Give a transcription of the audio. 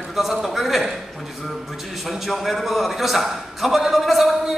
くださったおかげで、本日無事初日を迎えることができました。カンパニーの皆様に。